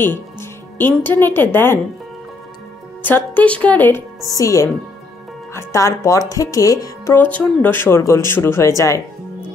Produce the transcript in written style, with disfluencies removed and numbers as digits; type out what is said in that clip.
ইন্টারনেটে দেন ছত্তিশগড়ের সিএম, আর তারপর থেকে প্রচণ্ড শোরগোল শুরু হয়ে যায়।